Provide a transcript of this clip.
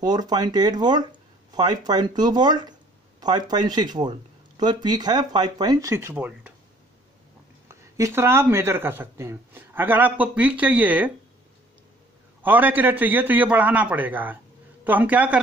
4.8 volt, 5.2 volt, 5.6 volt. तो peak है 5.6 volt. इस तरह आप मेजर कर सकते हैं। अगर आपको पीक चाहिए और एक्यूरेट चाहिए तो ये बढ़ाना पड़ेगा। तो हम क्या करते